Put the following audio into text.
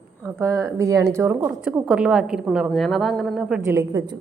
അപ്പോൾ ബിരിയാണി ചോറും കുറച്ച് കുക്കറിൽ ബാക്കിയിരിപ്പുണ്ടായിരുന്നു. ഞാനത് അങ്ങനെ തന്നെ ഫ്രിഡ്ജിലേക്ക് വെച്ചു.